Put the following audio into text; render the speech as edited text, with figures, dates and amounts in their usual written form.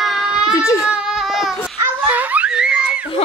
Did you?